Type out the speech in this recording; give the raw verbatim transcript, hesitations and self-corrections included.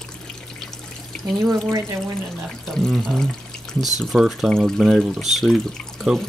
And you were worried there weren't enough copepod. Mm-hmm. This is the first time I've been able to see the copepod.